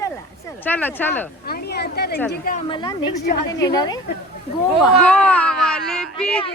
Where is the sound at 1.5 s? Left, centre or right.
Left.